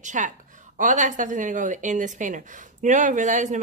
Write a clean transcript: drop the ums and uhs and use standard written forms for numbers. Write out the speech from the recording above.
Check. All that stuff is gonna go in this planner. You know, I realized no